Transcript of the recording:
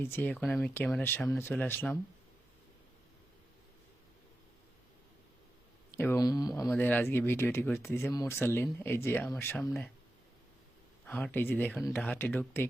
এই যে এখন আমি ক্যামেরার সামনে চলে আসলাম এবং আমাদের আজকে ভিডিওটি করতেছে মোরসালিন। এই যে আমার সামনে হাট, এই যে দেখুন হাটে ঢুকতে।